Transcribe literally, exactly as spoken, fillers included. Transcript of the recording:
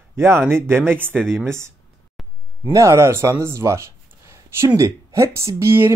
Yani demek istediğimiz, ne ararsanız var. Şimdi hepsi bir yeri.